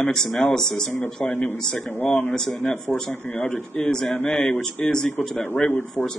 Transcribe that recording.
Dynamics analysis, I'm going to apply Newton's second law. I'm going to say the net force acting on the object is ma, which is equal to that rightward force.